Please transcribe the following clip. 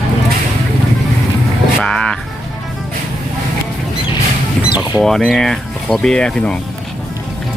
ปลา ปลาคอเนี่ยปลาคอเบี้ยพี่น้อง